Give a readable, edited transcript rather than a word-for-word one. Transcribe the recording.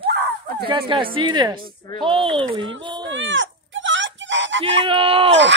You guys gotta see this. Holy moly. Come on, get out!